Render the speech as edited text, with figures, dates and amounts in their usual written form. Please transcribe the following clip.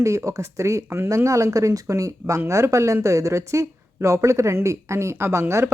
ఒక స్త్రీ అందంగా అలంకరించుకుని బంగారు పళ్ళెంతో ఎదురొచ్చి లోపలికి రండి అని ఆ బంగారు.